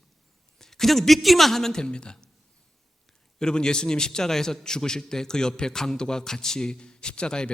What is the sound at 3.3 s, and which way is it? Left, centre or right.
A man's voice, centre.